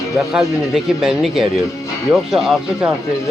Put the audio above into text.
Ve kalbinizdeki benlik eriyor. Yoksa aksi takdirde.